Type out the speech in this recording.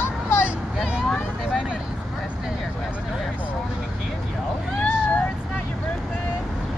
You gotta hang on, stay by me. Gotta stay here. Gotta stay here. Throwing any candy out. Are you sure it's not your birthday?